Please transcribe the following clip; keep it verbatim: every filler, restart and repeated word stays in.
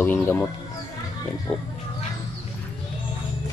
Gawing gamot. Yan po.